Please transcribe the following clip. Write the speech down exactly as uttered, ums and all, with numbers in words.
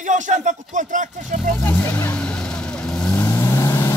Eu și-am făcut contract și vreau să întreb.